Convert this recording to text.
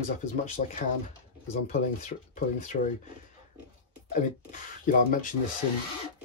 Up as much as I can as I'm pulling through. I mean, you know, I mentioned this in